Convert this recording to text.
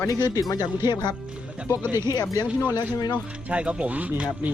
อันนี้คือติดมาจากกรุงเทพครับ ปกติที่แอบเลี้ยงที่โน่นแล้วใช่ไหมเนาะ ใช่ครับผม นี่ครับนี่